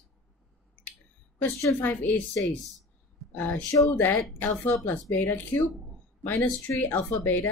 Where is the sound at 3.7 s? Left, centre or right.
Left.